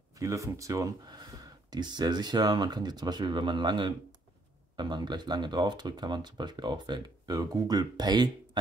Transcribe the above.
Viele Funktionen. Die ist sehr sicher. Man kann hier zum Beispiel, wenn man gleich lange drauf drückt, kann man zum Beispiel auch Google Pay.